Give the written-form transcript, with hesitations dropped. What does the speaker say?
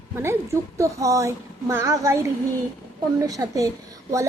মানে যুক্ত হয়, মা গায়রিহি অন্যের সাথে।